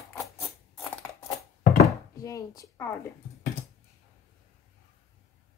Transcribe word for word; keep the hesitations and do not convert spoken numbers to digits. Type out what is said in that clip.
Gente, olha.